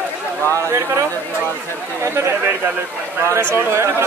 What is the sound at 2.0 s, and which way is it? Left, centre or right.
Speech, right.